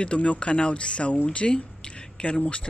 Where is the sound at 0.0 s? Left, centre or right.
Left.